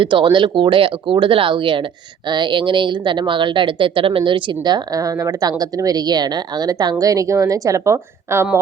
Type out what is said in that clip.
തോന്നൽ കൂടുതലാവുകയാണ്. എങ്ങനെയെങ്കിലും തന്റെ മകളുടെ അടുത്ത് എത്തണം എന്നൊരു ചിന്ത നമ്മുടെ തങ്കത്തിന് വരികയാണ്. അങ്ങനെ തങ്കം എനിക്ക് തോന്നുന്നത് ചിലപ്പോൾ.